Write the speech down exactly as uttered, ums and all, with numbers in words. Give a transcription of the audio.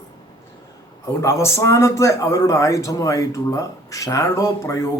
അതുകൊണ്ട് അവസാനത്തെ അവരുടെ ആയുധമായിട്ടുള്ള ഷാഡോ പ്രയോഗം.